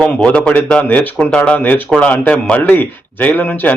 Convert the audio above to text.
బోధపడిద్దా, నేర్చుకుంటాడా నేర్చుకోడా అంటే మళ్ళీ జైలు నుంచి.